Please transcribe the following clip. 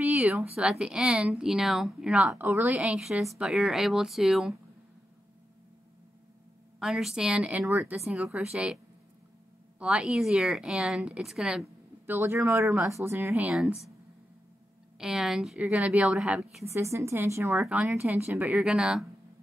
You, so at the end, you know, you're not overly anxious, but you're able to understand and work the single crochet a lot easier, and it's going to build your motor muscles in your hands, and you're going to be able to have consistent tension, work on your tension, but you're going to